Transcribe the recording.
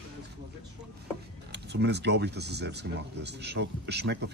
Zumindest glaube ich, dass es selbst gemacht ist. Es schmeckt auf